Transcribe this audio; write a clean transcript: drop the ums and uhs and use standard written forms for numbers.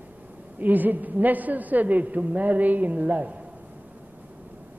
Is it necessary to marry in life?